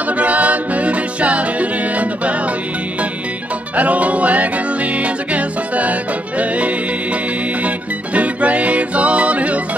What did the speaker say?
The bright moon is shining in the valley. That old wagon leans against a stack of hay. Two graves on the hillside.